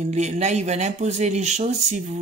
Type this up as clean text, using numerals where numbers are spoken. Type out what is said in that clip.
Là, ils veulent imposer les choses si vous